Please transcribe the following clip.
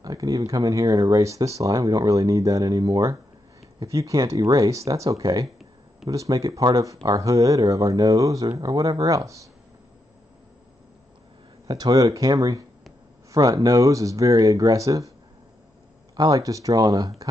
I can even come in here and erase this line. We don't really need that anymore. If you can't erase, that's okay. We'll just make it part of our hood or of our nose or whatever else. That Toyota Camry front nose is very aggressive. I like just drawing a